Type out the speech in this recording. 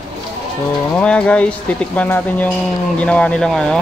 So mamaya guys, titikman natin yung ginawa nilang ano.